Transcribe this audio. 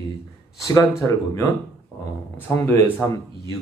시간차를 보면 성도의 삶.